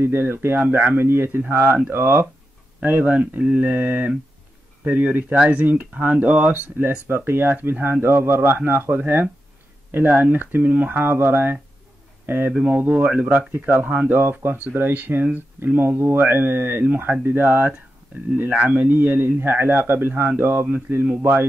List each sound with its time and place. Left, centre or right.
0.0 s speech: right
0.7 s speech: right
2.8 s speech: right
7.1 s speech: right
7.5 s speech: right
8.1 s speech: right
8.5 s speech: right
12.5 s speech: right
13.6 s speech: right